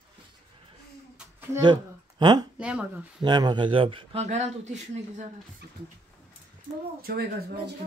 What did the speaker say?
Nema ga. A? Nema ga. Nema ga, dobro. Pa garant otišao negdje za radi. Čovjek ga zvao.